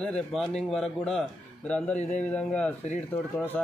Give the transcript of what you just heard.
రేపు మార్నింగ్ వరకు కూడా మీరు అందరూ ఇదే విధంగా స్పిరిట్ తోటి.